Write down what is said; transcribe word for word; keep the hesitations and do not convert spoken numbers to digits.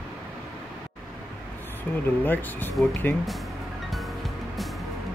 So the lights is working.